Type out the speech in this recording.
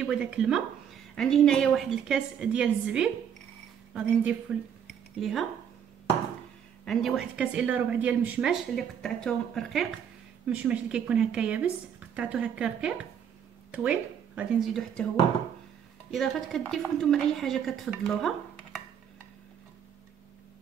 داك الماء. عندي هنايا واحد الكاس ديال الزبيب غادي نضيفو ليها. عندي واحد كاس الا ربع ديال المشماش اللي قطعته رقيق، المشماش اللي كيكون هكا يابس قطعته هكا رقيق طويل، غادي نزيدو حتى هو. إضافات كتضيفوا نتوما اي حاجة كتفضلوها.